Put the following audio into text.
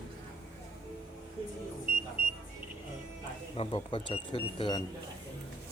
ระบบก็จะขึ้นเตือน